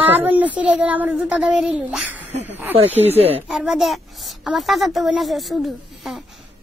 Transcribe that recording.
আর অন্য সিরে গেল আমার জুতাটা বেরিয়ে লইলা। পরে কি হইছে? এর বাদে আমার চাচাতো বোন আছে শুধু, হ্যাঁ।